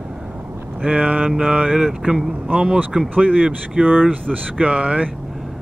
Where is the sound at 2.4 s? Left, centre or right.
Right.